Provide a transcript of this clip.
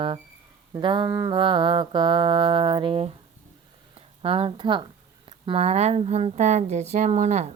दंभ करे. अर्थ, महाराज म्हणतात, ज्याच्या मनात.